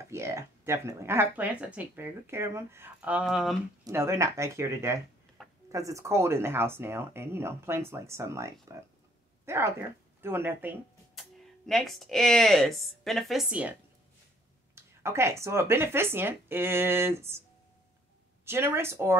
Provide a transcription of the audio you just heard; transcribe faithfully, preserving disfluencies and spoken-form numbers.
Yeah, definitely. I have plants. I take very good care of them. Um, no, they're not back here today because it's cold in the house now. And, you know, plants like sunlight, but they're out there doing their thing. Next is beneficent. Okay, so a beneficent is generous or